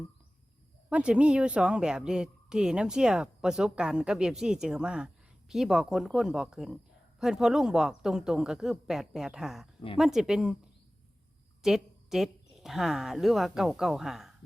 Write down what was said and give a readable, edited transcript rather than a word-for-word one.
มันจะมีอยู่สองแบบเด้ที่น้ำเชี่ยประสบการณ์กับ FC เจอมาผีบอกคนคนบอกขึ้น เพิ่นพอลุงบอกตรงๆก็คือ885 แม่น มันจะเป็น775หรือว่า995